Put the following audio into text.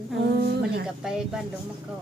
มื้อนี้ก็ไปบ้านดงมะกอก